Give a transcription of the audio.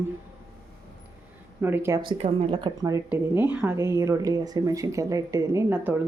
ನೋಡಿ, ಕ್ಯಾಪ್ಸಿಕಮ್ ಎಲ್ಲ ಕಟ್ ಮಾಡಿ ಇಟ್ಟಿದ್ದೀನಿ. ಹಾಗೆ ಈರುಳ್ಳಿ, ಹಸಿಮೆಣ್ಸಿನ್ಕಾಯಿ ಎಲ್ಲ ಇಟ್ಟಿದ್ದೀನಿ. ನಾನು ತೊಳೆದು.